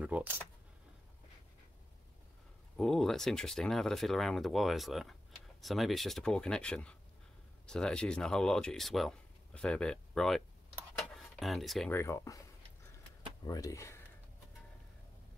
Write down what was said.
Watts. Oh, that's interesting. Now I've had a fiddle around with the wires, look. So maybe it's just a poor connection. So that is using a whole lot of juice. Well, a fair bit, right? And it's getting very hot already.